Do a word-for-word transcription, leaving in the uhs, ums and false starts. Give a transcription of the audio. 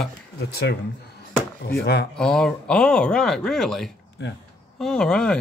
The tomb of Yeah. that. Oh, oh, right, really? Yeah. All right.